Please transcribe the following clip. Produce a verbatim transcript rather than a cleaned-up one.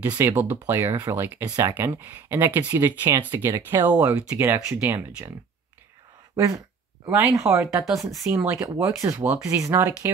Disabled the player for like a second, and that gives you the chance to get a kill or to get extra damage in. With Reinhardt, that doesn't seem like it works as well because he's not a carry.